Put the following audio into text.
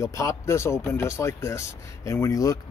You'll pop this open just like this, and when you look